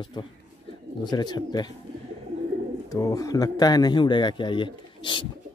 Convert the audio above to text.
दोस्तों दूसरे छत पे, तो लगता है नहीं उड़ेगा क्या ये।